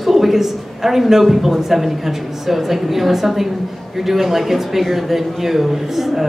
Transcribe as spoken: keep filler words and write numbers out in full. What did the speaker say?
Cool because I don't even know people in seventy countries. So it's like, you know, when something you're doing like gets bigger than you, it's uh,